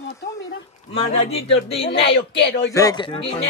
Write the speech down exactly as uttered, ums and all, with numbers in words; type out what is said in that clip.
Tú, mira. Manolito, dinero quiero yo. Sí, que- Dinero.